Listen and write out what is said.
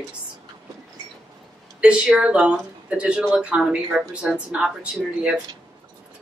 This year alone, the digital economy represents an opportunity of